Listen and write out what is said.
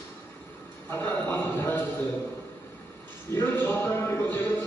아까 말씀 잘하셨어요. 이런 조합장님이고 재건.